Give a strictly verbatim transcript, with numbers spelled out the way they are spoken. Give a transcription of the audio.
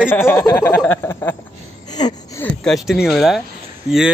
तो कष्ट नहीं हो रहा है ये।